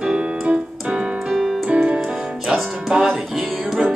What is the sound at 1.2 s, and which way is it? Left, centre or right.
Keyboard, centre.